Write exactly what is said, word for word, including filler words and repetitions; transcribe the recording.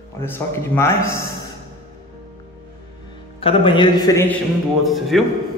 Olha só que demais. Cada banheiro é diferente um do outro, você viu?